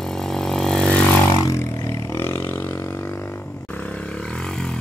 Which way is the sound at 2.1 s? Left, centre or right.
Left.